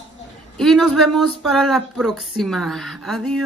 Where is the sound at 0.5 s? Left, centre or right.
Centre.